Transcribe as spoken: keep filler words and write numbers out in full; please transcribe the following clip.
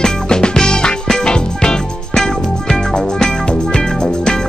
(no speech)